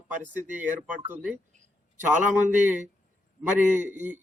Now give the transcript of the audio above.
పరిస్థితి ఏర్పడుతుంది. చాలామంది మరి.